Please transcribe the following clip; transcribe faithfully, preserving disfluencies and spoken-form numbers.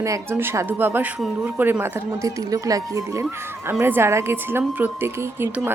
একজন সাধু বাবা সুন্দর করে মাথার মধ্যে তিলক লাগিয়ে দিলেন। আমরা যারা গেছিলাম প্রত্যেকেই কিন্তু।